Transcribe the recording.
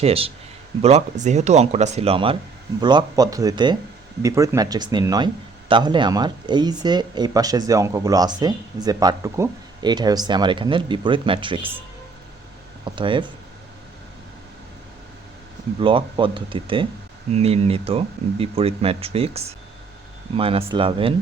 শেষ। ব্লক যেহেতু অঙ্কটা ছিল আমার ব্লক পদ্ধতিতে বিপরীত ম্যাট্রিক্স নির্ণয়, তাহলে আমার এই যে এই পাশে যে অঙ্কগুলো আছে, যে পার্টটুকু, এইটাই হচ্ছে আমার এখানের বিপরীত ম্যাট্রিক্স। অতএব ব্লক পদ্ধতিতে নির্ণীত বিপরীত ম্যাট্রিক্স -11।